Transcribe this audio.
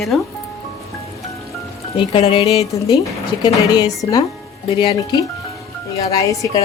ఇక్కడ రెడీ అవుతుంది, chicken ready చేస్తున్నా బిర్యానీకి. ఇక రైస్ ఇక్కడ.